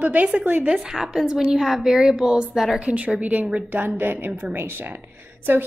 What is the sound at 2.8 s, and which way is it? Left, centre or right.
A woman's voice, centre.